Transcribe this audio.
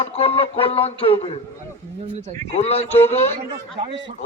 করলো কল্যাণ চৌবে, কল্যাণ চৌবে।